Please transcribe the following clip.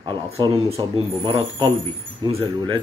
الأطفال المصابون بمرض قلبي منذ الولادة.